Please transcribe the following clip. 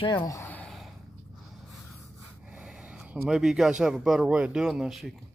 Channel. So maybe you guys have a better way of doing this. You can.